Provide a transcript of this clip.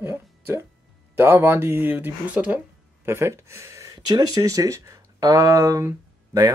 Ja, sehr. Da waren die Booster drin. Perfekt. Chillig, chillig, chillig. Naja.